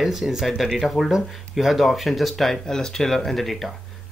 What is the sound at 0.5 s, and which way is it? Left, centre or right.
Speech, centre.